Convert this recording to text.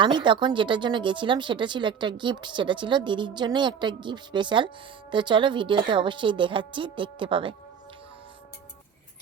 আমি তখন যেটার জন্য গেছিলাম সেটা ছিল একটা গিফট, সেটা ছিল দিদির জন্যই একটা গিফট স্পেশাল। তো চলো ভিডিওতে অবশ্যই দেখাচ্ছি, দেখতে পাবে।